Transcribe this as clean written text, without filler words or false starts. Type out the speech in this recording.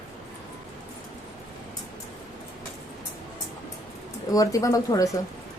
वरती पण बघ थोडंसं.